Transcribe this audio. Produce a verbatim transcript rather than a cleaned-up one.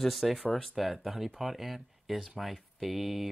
Just say first that the honeypot ant is my favorite.